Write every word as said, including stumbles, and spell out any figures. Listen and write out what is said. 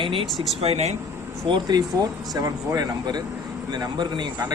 Nine eight six five nine four three four seven four என் number. இந்த நம்பருக்கு நீங்கள் contact.